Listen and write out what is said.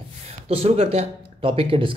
तो शुरू करते हैं टॉपिक के डिस्कशन।